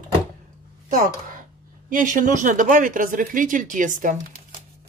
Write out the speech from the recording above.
Так, мне еще нужно добавить разрыхлитель теста.